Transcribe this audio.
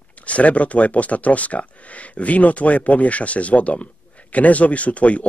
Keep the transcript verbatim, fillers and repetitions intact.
Srebro tvoje posta troska, vino tvoje pomiješa se s vodom, knezovi su tvoji.